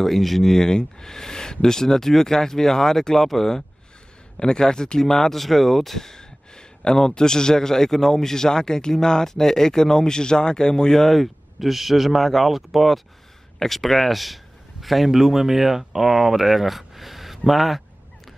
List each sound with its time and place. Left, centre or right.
0.0 s speech: centre
0.6 s speech: left
4.4 s speech: left; by 5.9 s centre
5.9 s a man's voice: centre
10.9 s speech: centre
11.1 s speech: centre
15.0 s speech: centre